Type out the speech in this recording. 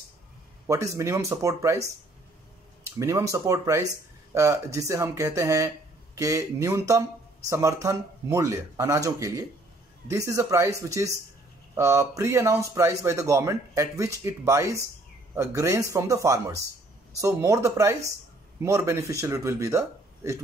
What is minimum support price? Minimum support price जिसे हम कहते हैं कि न्यूनतम समर्थन मूल्य अनाजों के लिए। This is a price which is pre-announced price by the government at which it buys grains from the farmers. So more the price, more beneficial it will be.